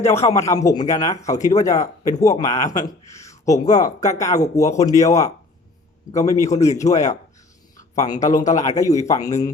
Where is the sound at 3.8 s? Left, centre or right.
Left.